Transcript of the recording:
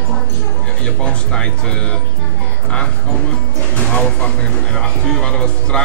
Japanse tijd aangekomen. Om 7:30 en 8 uur. We hadden wat vertraging.